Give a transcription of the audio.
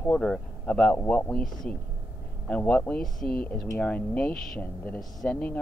Reporter about what we see. And what we see is we are a nation that is sending